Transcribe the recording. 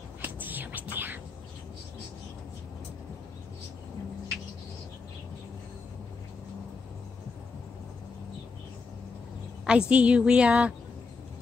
I see you, Mia. I see you, Wia.